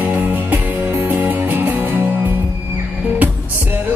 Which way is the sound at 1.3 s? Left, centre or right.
Right.